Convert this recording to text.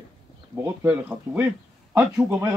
בורות כאלה חצובים, עד שהוא גומר.